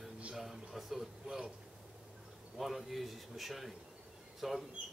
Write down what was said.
And I thought, well, why not use his machine? So I